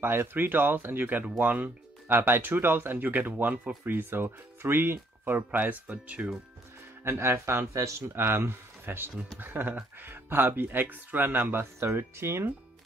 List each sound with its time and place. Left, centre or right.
0.0 s speech: right
1.4 s speech: right
2.0 s speech: right
5.9 s speech: right
7.1 s speech: right
11.8 s speech: right